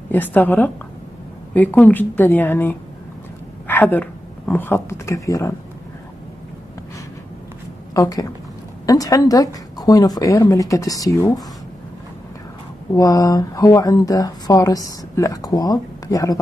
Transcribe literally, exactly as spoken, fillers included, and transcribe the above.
يستغرق ويكون جدا يعني حذر ومخطط كثيرا. Okay، انت عندك Queen of Air، ملكة السيوف، وهو عنده فارس الأكواب يعرض.